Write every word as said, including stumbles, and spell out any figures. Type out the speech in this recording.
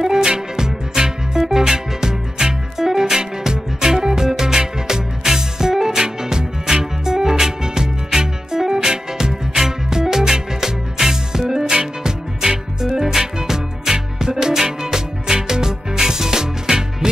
(no speech)